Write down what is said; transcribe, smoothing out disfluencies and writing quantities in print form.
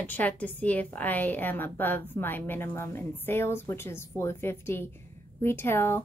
Check to see if I am above my minimum in sales, which is 450 retail.